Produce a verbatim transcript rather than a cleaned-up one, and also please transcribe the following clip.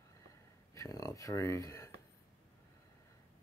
Channel three.